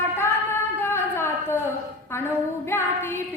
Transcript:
वाटाना ग जात आणि उभ्या की.